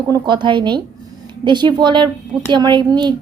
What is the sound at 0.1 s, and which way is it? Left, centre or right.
A woman's voice, centre.